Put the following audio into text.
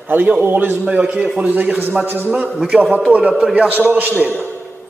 Haligi o'g'lingizmi yoki qo'lingizdagi xizmatchingizmi mukofotni o'ylab turib yaxshiroq ishlaydi.